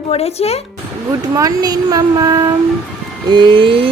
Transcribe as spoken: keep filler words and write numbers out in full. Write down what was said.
পড়েছে। Good morning মাম্মাম। এই।